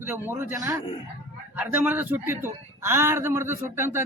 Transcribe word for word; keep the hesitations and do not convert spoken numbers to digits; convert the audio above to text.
ಮೂರು ಜನ ಅರ್ಧಂಬರ್ಧ ಸುಟ್ಟಿತ್ತು. ಆ ಅರ್ಧಂಬರ್ಧ ಸುಟ್ಟಂತ.